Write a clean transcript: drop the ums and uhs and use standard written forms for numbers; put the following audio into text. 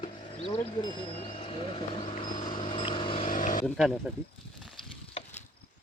एवढंच गेलं. खाण्यासाठी.